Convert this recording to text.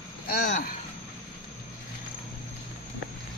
Ah.